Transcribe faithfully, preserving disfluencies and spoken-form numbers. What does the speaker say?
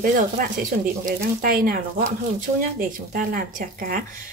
Bây giờ các bạn sẽ chuẩn bị một cái găng tay nào nó gọn hơn một chút nhé, để chúng ta làm chả cá.